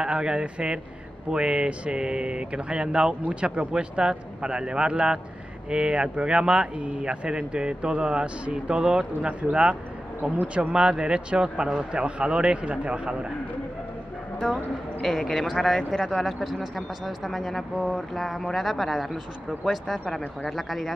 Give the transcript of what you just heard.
Agradecer pues que nos hayan dado muchas propuestas para elevarlas al programa y hacer entre todas y todos una ciudad con muchos más derechos para los trabajadores y las trabajadoras. Queremos agradecer a todas las personas que han pasado esta mañana por la morada para darnos sus propuestas, para mejorar la calidad.